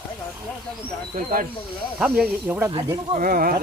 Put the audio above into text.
चल काढ. थांब, एवढा.